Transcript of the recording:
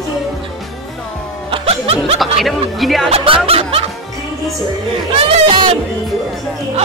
Tangina mo, ginagawa mo. Ano yan?